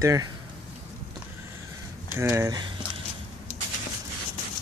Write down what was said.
There. And then.